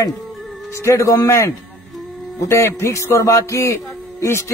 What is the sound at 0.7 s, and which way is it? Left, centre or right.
A man's voice, left.